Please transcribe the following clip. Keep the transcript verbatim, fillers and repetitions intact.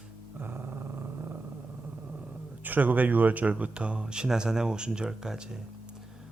어, 출애굽의 유월절부터 시내산의 오순절까지.